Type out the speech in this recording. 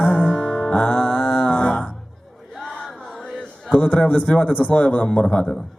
А. Коли треба буде співати це слово, я буду моргати.